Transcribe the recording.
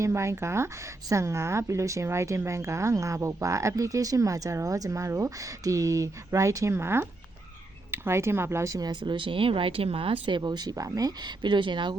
ပိုင်းက15ပြီးလို့ရှိရင် writing ပိုင်းက5ပုဒ်ပါ။ Application မှာကျတော့ကျမတို့ဒီ writing မှာဘယ်လောက်ရှိမလဲဆိုလို့ရှိရင် writing မှာ10ပုဒ်ရှိပါမယ်ပြီးလို့ရှိရင်နောက်